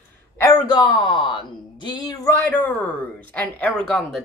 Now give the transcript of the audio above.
Eragon, the Riders, and Eragon the